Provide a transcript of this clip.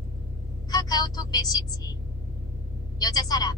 카카오톡 메시지. 여자 사람.